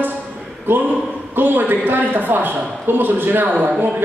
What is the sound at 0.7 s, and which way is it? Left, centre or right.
A man's voice, right.